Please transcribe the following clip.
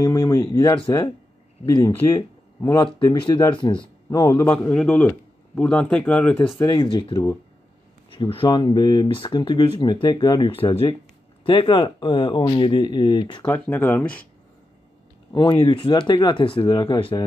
Mıy mıy giderse bilin ki Murat demişti dersiniz. Ne oldu? Bak önü dolu. Buradan tekrar retestlere gidecektir bu. Çünkü şu an bir sıkıntı gözükmüyor. Tekrar yükselecek. Tekrar 17 kaç ne kadarmış? 17.300'ler tekrar test edilir arkadaşlar.